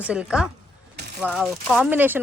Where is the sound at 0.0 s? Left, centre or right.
Centre.